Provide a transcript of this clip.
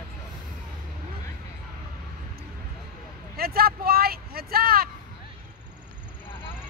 Heads up, White. Heads up.